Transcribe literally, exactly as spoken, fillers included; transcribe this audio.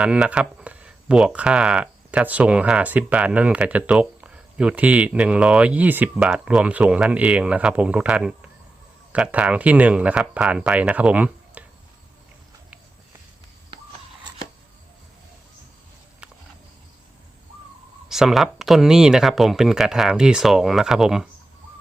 นั้นนะครับ บวกค่าจัดส่ง ห้าสิบ บาทนั่นก็จะตกอยู่ที่ หนึ่งร้อยยี่สิบ บาทรวมส่งนั่นเองนะครับผมทุกท่าน กระถางที่หนึ่งนะครับผ่านไปนะครับผม สำหรับต้นนี้นะครับผมเป็นกระถางที่สองนะครับผม